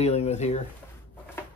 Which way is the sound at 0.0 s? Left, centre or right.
Left.